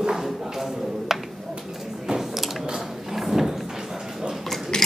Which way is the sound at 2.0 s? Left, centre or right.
Centre.